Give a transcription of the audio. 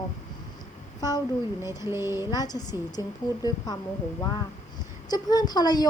เฝ้าดูอยู่ในทะเล ราชสีห์จึงพูดด้วยความโมโหว่า เจ้าเพื่อนทรย